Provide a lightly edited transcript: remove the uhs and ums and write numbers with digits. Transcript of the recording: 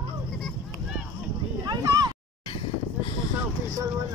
Sa official.